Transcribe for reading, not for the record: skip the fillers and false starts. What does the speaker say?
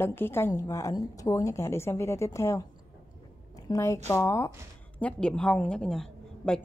Đăng ký kênh và ấn chuông nhé cả nhà để xem video tiếp theo. Hôm nay có nhất điểm hồng nhé cả nhà, bạch.